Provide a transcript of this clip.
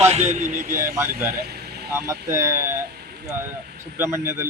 ಹೀಗೆ ಮಾಡಿದ್ದಾರೆ. ಮತ್ತೆ ಈಗ ಸುಬ್ರಹ್ಮಣ್ಯದಲ್ಲಿ.